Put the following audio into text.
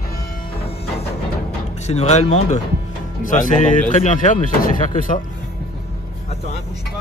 C'est une vraie allemande. Ça sait très bien faire, mais ça sait faire que ça. Attends, hein, bouge pas.